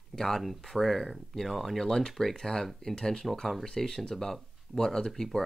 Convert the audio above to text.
God in prayer, on your lunch break to have intentional conversations about what other people are